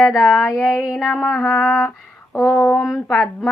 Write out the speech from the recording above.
దాయై నమః. ఓం పద్మ.